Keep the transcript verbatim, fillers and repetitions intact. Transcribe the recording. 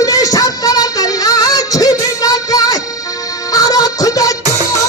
সাত তাড়াতাড়ি আখি। আরো খুলবে।